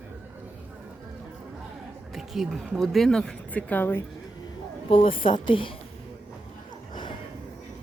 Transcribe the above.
Такий будинок цікавий, полосатий.